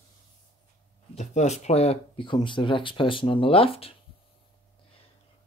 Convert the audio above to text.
The first player becomes the next person on the left.